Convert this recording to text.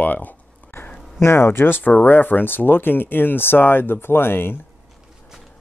While. Now, just for reference, looking inside the plane,